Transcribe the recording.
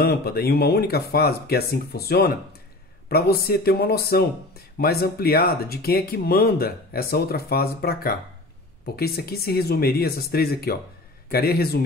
Lâmpada em uma única fase, porque é assim que funciona, para você ter uma noção mais ampliada de quem é que manda essa outra fase para cá. Porque isso aqui se resumiria, essas três aqui, ó, ficaria resumido.